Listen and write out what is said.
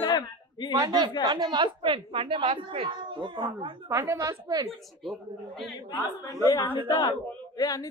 Pandey mask pen, Pandey mask pen, Pandey mask pen. A Anita, A Anita.